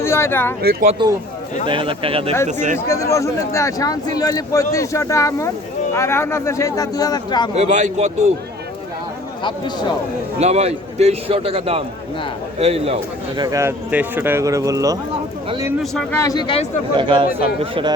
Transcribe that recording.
এই কত? দেখা যাক টাকা দেখতেছে। 30 কেজি রসুনের দাম শান ছিল হলে 3500 টাকা মন, আর এখন আছে সেইটা 2000 টাকা মন। এ ভাই কত? 2600। না ভাই, 2300 টাকা দাম। না। এই লাও। কাকা 2300 টাকা করে বললো। তাহলে ইন্দু সরকার আসি গাইস তো। কাকা 2600 টাকা।